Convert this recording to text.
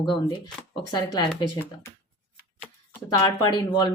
ఉంది. ఒకసారి క్లారిఫై చేద్దాం. So third party involvement.